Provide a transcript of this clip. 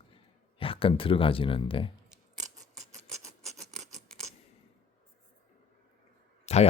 약간 들어가지는데. 다.